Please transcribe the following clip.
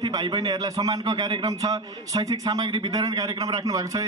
भाइ बहिनीहरूलाई सम्मानको कार्यक्रम छ, शैक्षिक सामग्री वितरण कार्यक्रम राख्नु भएको छ।